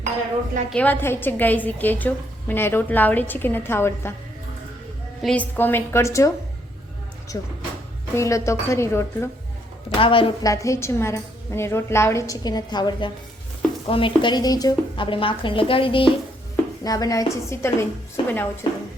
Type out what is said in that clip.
મારા રોટલા કેવા થાય છે ગાઈઝ, એ કહેજો. મને રોટલા આવડે છે કે નથી આવડતા, પ્લીઝ કોમેન્ટ કરજો. જો, પીલો તો ખરી રોટલો. આવા રોટલા થઈ છે મારા. મને રોટલા આવડે છે કે નથી આવડતા, કોમેન્ટ કરી દેજો. આપણે માખણ લગાડી દઈએ. ના બનાવે છે શીતલબેન, શું બનાવો છો તમે?